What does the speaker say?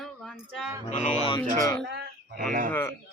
వాంఛ మనోవాంఛ ఫల.